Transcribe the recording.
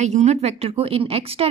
Unit vector को इन x.